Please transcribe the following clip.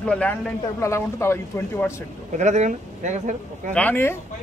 Land line టైప్లో అలా ఉంటుంది. ఈ 20 what set. కానీ.